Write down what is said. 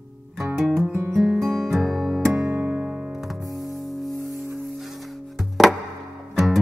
(no speech)